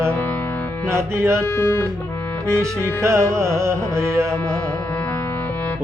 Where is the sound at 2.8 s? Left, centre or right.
Right.